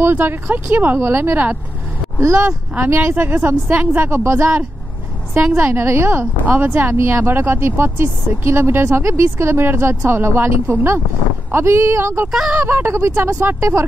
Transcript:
पोल्छ कि खै के भएको होला मेरो हात। ल हामी आइसकेको छौँ स्याङ्जाको बजार। स्याङ्जा होइन र यो। अब चाहिँ हामी यहाँबाट कति 25 किलोमिटर छ कि 20 किलोमिटर जति छ होला वालिङ पुग्न। अबि अङ्कल कहाँ बाटोको बिचमा स्वाट्टै।